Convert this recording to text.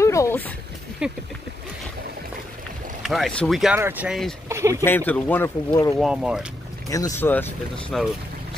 Noodles. All right, so we got our change. We came to the wonderful world of Walmart in the slush, in the snow.